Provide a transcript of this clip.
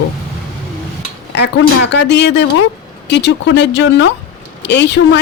এখন ঢাকা দিয়ে দেব কিছুক্ষণের জন্য। এই সময়।